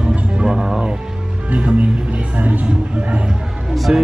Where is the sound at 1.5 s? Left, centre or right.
Right.